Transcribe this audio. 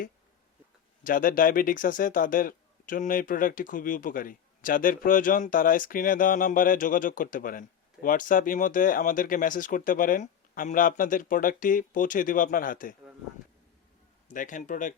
যাদের ডায়াবেটিক্স আছে তাদের জন্য এই প্রোডাক্টটি খুবই উপকারী। যাদের প্রয়োজন তারা স্ক্রিনে দেওয়া নাম্বারে যোগাযোগ করতে পারেন। হোয়াটসঅ্যাপ, ইমোতে আমাদেরকে মেসেজ করতে পারেন, আমরা আপনাদের প্রোডাক্টটি পৌঁছে দিব আপনার হাতে। দেখেন প্রোডাক্ট।